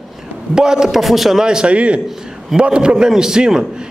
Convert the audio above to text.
Bota para funcionar isso aí, bota o programa em cima.